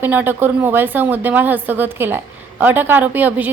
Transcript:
अटक करून मोबाईलसह मुद्देमाल हस्तगत केलाय. अटक आरोपी अभिजित.